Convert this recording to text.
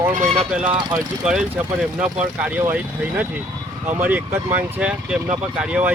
3 મહિના પહેલાં અરજી કરેલ છે, પણ એમના પર કાર્યવાહી થઈ નથી. અમારી એક જ માંગ છે કે એમના પર કાર્યવાહી.